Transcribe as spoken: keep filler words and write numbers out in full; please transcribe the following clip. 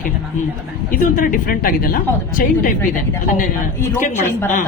ಇದು ಒಂಥರ ಡಿಫ್ರೆಂಟ್ ಆಗಿದೆ ಅಲ್ಲ? ಹೌದು ma'am, ಇದು different chain type ಇದೆ. ಆಗಿದೆ. ಹೌದು ma'am. ಈ ರೋಪ್ ಚೈನ್ ಬರುತ್ತೆ.